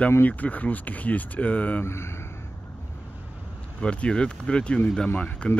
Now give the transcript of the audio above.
Там у некоторых русских есть квартиры. Это кооперативные дома.